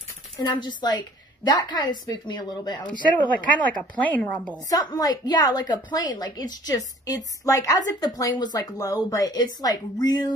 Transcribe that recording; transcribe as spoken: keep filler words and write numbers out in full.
And I'm just like, that kind of spooked me a little bit. I was like, You said it was like kind of like a plane rumble. Something like, yeah, like a plane. Like it's just, it's like as if the plane was like low, but it's like really,